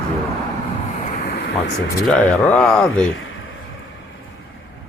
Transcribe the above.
Діло. Максик гуляє, радий.